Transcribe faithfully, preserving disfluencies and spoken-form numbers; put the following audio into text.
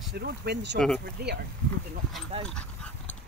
The road when the shops were there, the road had not come down.